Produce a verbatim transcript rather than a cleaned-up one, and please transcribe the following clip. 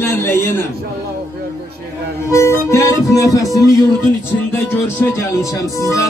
Yenə. Qərib nəfəsimi yurdun içində görüşə gəlmişəm sizlərlə.